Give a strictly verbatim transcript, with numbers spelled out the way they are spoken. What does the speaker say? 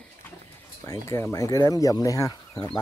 Bạn bạn cứ đếm giùm đi ha.